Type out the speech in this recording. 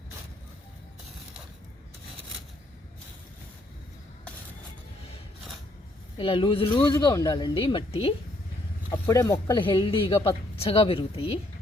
ఇలా లూజు లూజుగా ఉండాలండి మట్టి, అప్పుడే మొక్కలు హెల్దీగా పచ్చగా పెరుగుతాయి.